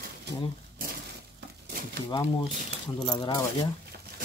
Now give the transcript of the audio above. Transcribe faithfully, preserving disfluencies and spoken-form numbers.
Miren, aquí vamos echando la grava ya.